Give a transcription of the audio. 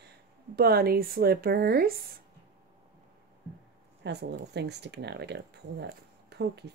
Bunny slippers. Has a little thing sticking out. I gotta pull that pokey.